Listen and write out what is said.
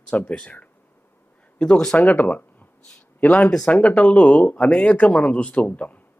చంపేశాడు. ఇది ఒక సంఘటన. ఇలాంటి సంఘటనలు అనేక మనం చూస్తూ ఉంటాం.